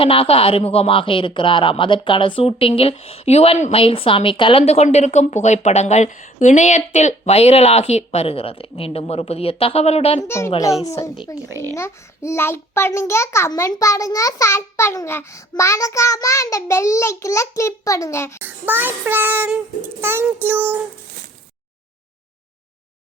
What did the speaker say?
அறிமுகமாக இருக்கிறாராம். அதற்கான ஷூட்டிங்கில் யுவன் மயில்சாமி கலந்து கொண்டிருக்கும் புகைப்படங்கள் இணையத்தில் வைரலாகி வருகிறது. மீண்டும் ஒரு புதிய தகவலுடன் உங்களை சந்திக்கிறேன். லைக் பண்ணுங்க, கமெண்ட் பண்ணுங்க, ஷேர் பண்ணுங்க. மறக்காம அந்த பெல் ஐக்கன்ல கிளிக் பண்ணுங்க. Bye friend, thank you.